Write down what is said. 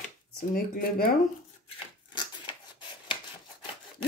to make label.